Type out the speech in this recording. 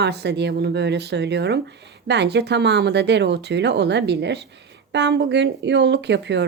Varsa diye bunu böyle söylüyorum. Bence tamamı da dereotuyla olabilir. Ben bugün yolluk yapıyorum.